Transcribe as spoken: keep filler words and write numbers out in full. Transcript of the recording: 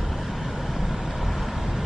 (no speech)